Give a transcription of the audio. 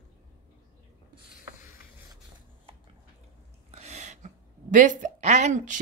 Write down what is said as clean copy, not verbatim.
Biff and